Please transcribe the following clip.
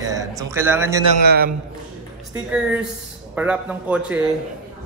Yan. So kailangan nyo ng stickers, pa-wrap ng kotse.